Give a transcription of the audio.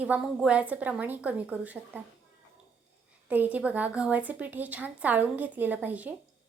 किंवा मग गुळाचं प्रमाणही कमी करू शकता. तर इथे बघा, गव्हाचं पीठ हे छान चाळून घेतलेलं पाहिजे.